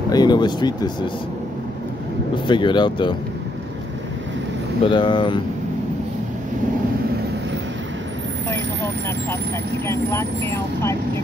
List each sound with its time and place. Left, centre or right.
0.1 s speech: centre
2.3 s speech: centre
4.8 s speech: centre
9.8 s speech: centre